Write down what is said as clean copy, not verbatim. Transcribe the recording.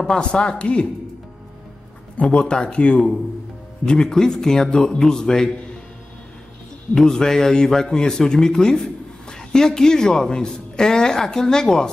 Passar aqui, vou botar aqui o Jimmy Cliff, quem é dos velhos aí vai conhecer o Jimmy Cliff. E aqui, jovens, é aquele negócio.